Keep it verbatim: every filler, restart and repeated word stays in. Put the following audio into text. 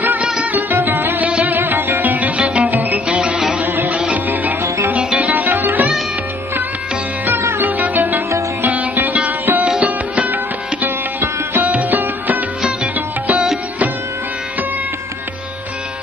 (no speech)